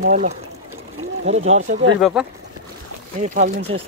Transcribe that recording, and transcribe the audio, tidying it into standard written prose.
ल फेरि झर्छ क्या। बापा। ए फालिदिन्छ।